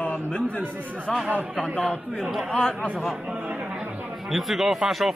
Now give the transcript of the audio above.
门诊是13号转到住院部20号。您最高发烧。